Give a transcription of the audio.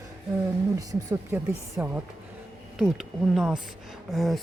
0,750. Тут у нас.